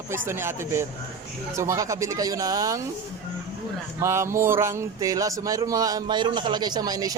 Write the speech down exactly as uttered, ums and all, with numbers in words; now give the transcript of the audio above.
Pwesto ni Ate Beth. So makakabili kayo ng Mura. Mamurang tela. So mayroon mga mayroon nakalagay sa mga initial.